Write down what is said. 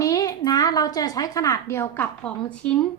นี้นะเราจะใช้ขนาดเดียวกับของชิ้น